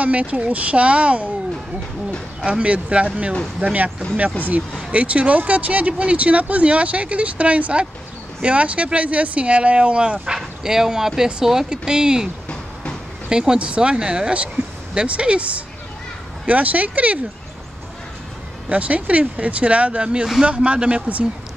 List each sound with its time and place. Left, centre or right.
0.0 s speech: right
2.4 s speech: right
4.9 s speech: right
13.3 s speech: centre
18.7 s speech: right